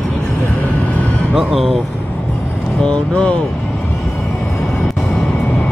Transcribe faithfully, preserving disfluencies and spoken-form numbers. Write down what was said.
Uh-oh. Oh no.